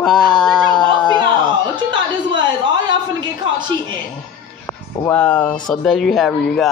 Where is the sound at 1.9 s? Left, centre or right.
Centre.